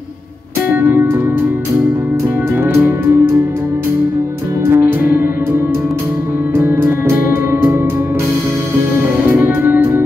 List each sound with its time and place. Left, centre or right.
0.7 s music: right
2.7 s music: right
4.6 s music: right
9.3 s music: right